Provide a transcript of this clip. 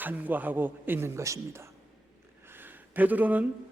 간과하고 있는 것입니다. 베드로는